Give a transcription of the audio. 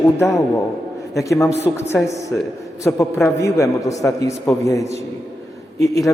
Udało, jakie mam sukcesy, co poprawiłem od ostatniej spowiedzi i ile.